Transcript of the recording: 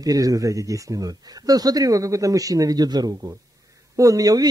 Пережил за эти 10 минут. А там смотрю, какой-то мужчина ведет за руку. Он меня увидел.